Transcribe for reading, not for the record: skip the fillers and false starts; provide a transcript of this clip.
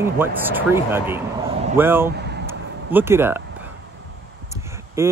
What's tree hugging? Well, look it up.